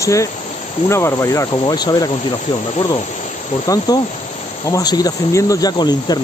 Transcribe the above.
Una barbaridad, como vais a ver a continuación, ¿de acuerdo? Por tanto, vamos a seguir ascendiendo ya con linterna.